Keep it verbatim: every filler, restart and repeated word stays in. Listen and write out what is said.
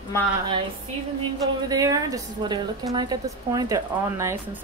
My seasonings over there. This is what they're looking like at this point. They're all nice and